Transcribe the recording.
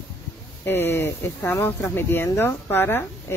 Estamos transmitiendo para